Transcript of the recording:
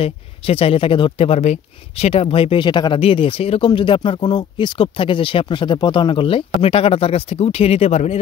সে চাইলে তাকে ধরতে পারবে, সেটা ভয় পেয়ে সে টাকাটা দিয়ে দিয়েছে। এরকম যদি আপনার কোনো স্কোপ থাকে যে সে আপনার সাথে প্রতারণা করলে আপনি টাকাটা তার কাছ থেকে উঠিয়ে নিতে পারবেন।